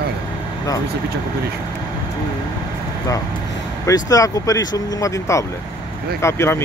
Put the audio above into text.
Da. Trebuie să pice acoperișul. Da. Păi stă acoperișul numai din table. Ca piramidă.